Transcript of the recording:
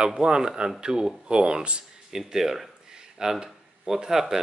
One and two horns in there. And what happened?